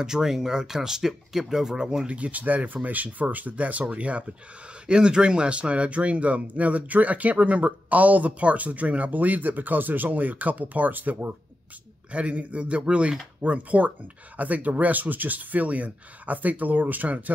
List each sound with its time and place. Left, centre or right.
0.0 s speech: centre
2.0 s speech: right
4.8 s speech: right
12.1 s speech: right